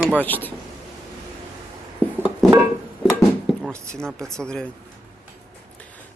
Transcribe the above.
Бачите. Ось ціна 500 гривень.